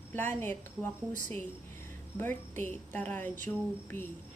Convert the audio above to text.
Planet, Wakusei. Birthday, Tarajobi.